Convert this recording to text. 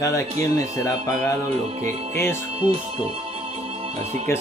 Cada quien le será pagado lo que es justo. Así que